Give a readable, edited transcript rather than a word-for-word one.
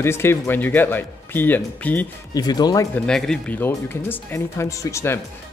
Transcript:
In this case, when you get like P and P, if you don't like the negative below, you can just anytime switch them.